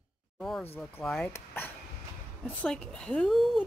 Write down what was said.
Drawers look like. It's like, who would